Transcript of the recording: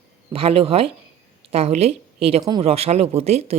ভালো হয় তাহলে এইরকম রসালো বোঁদে।